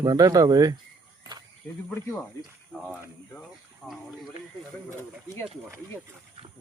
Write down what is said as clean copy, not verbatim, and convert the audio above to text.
വേണ്ട കേട്ടോ, അതേ.